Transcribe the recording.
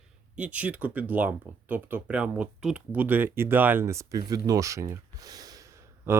І чітко під лампу. Тобто, прямо от тут буде ідеальне співвідношення.